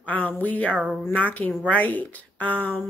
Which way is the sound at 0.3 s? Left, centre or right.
Left.